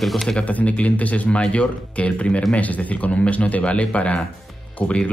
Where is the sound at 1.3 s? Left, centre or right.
Left.